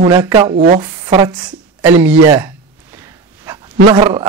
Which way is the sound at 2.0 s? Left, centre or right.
Centre.